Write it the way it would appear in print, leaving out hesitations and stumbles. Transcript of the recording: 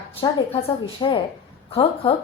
आजच्या लेखाचा विषय आहे ख ख.